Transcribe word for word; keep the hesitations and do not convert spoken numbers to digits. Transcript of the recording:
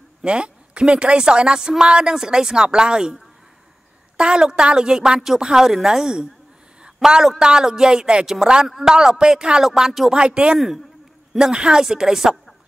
ណា គ្មានក្តីសុខឯណាស្មើនឹងសេចក្តីស្ងប់ឡើយ។ តើលោកតាលោកយាយបានជួបហើយឬនៅ? បើលោកតាលោកយាយដែលចម្រើនដល់ឧបេក្ខា លោកបានជួបហើយទៀននឹងហើយសេចក្តីសុខ។